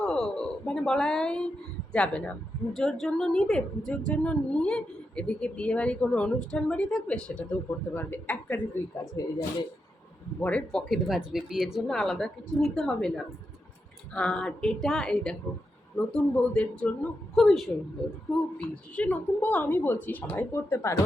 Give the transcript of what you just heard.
মানে বলাই যাবে না। পুজোর জন্য নিবে, পুজোর জন্য নিয়ে এদিকে বিয়েবাড়ি কোনো অনুষ্ঠান বাড়ি থাকবে, সেটাতেও পরতে পারবে। এক কাজে দুই কাজ হয়ে যাবে, বরের পকেট বাঁচবে, বিয়ের জন্য আলাদা কিছু নিতে হবে না। আর এটা এই দেখো, নতুন বউদের জন্য খুবই সুন্দর, খুবই। সে নতুন বউ আমি বলছি, সবাই পরতে পারো।